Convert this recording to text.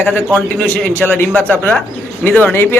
দেখা যায় কন্টিনিউ ইনশাল্লাহ ডিম বাচ্চা আপনারা নিতে পারেন। এই।